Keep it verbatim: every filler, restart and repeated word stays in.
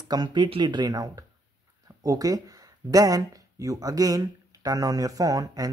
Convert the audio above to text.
Completely drain out. Okay, then you again turn on your phone and